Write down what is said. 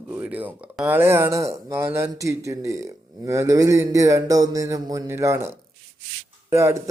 Video നോക്കാം. നാളെയാണ് നാലാം T20. നിലവിൽ ഇന്ത്യ 2-1 മുന്നിലാണ്. അടുത്ത.